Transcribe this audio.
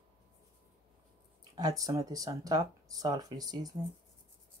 Add some of this on top, salt-free seasoning.